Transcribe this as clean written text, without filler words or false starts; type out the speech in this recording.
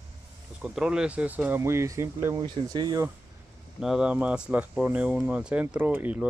Los controles es muy simple, muy sencillo. Nada más las pone uno al centro y luego.